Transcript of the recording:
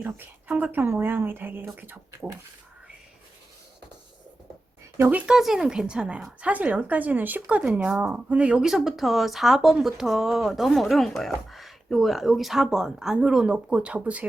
이렇게 삼각형 모양이 되게 이렇게 접고 여기까지는 괜찮아요. 사실 여기까지는 쉽거든요. 근데 여기서부터 4번부터 너무 어려운 거예요. 여기 4번 안으로 넣고 접으세요.